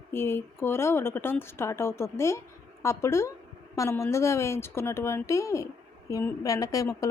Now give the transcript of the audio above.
ఈ కూర ఉడకటం స్టార్ట్ అవుతుంది. అప్పుడు మనం ముందుగా వేయించుకున్నటువంటి ఈ బెండకాయ ముక్కలు.